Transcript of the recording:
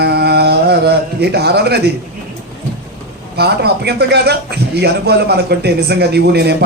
ఏంటి ఆరాధన? అది పాఠం అప్పగింత కాదా? ఈ అనుభవాలు మనకుంటే నిజంగా నీవు నేనేం.